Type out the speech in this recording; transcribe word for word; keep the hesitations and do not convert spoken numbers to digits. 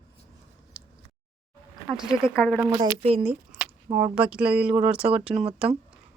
అటు ఇటు కడగడం కూడా అయిపోయింది. మా వాడు బకెట్లో నీళ్ళు కూడా ఒడచగొట్టిండు మొత్తం.